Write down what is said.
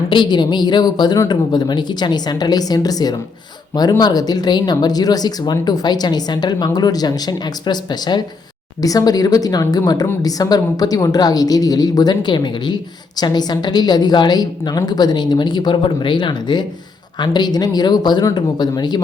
அன்றைய தினமே இரவு 11:30 மணிக்கு சென்னை சென்ட்ரலை சென்று சேரும். மறுமார்க்கத்தில் train number 06125 Chennai Central Mangalore Junction Express Special December 24 மற்றும் டிசம்பர் 31 ஆகிய தேதிகளில் புதன்கிழமைகளில் சென்னை சென்ட்ரலில் அதிகாலை 4:15 மணிக்கு புறப்படும் ரயிலானது அன்றைய தினம் இரவு 11:30 மணிக்கு.